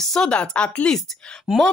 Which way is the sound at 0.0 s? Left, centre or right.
Centre.